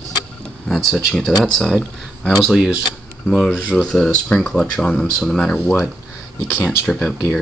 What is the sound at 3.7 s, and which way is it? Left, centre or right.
Speech, centre.